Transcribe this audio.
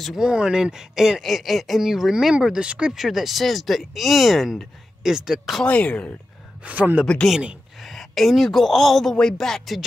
1 and you remember the scripture that says the end is declared from the beginning. And you go all the way back to